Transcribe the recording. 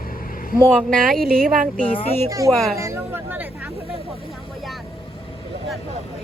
หมอกหนาอีหลีวางตี 4 กว่า แล่นลงรถมาเลยถามเพิ่นเลย พ่อเป็นหยังบ่ย้าน ย้านพ่อข่อย